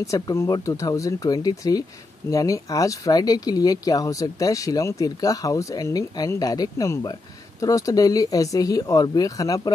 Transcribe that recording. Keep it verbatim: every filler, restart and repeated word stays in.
September दो हज़ार तेईस यानी आज फ्राइडे के लिए क्या हो सकता है शिलोंग तीर का house ending and direct number. तो दोस्तों डेली ऐसे ही और भी खानापारा।